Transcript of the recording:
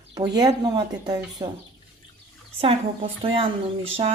Поєднувати та й все. Сяк го постійно мішаю.